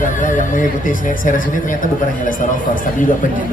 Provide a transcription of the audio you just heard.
Ya, yang mengikuti series ini ternyata bukan hanya Leslar Lovers, tapi juga pencinta.